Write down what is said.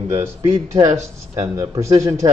The speed tests and the precision tests.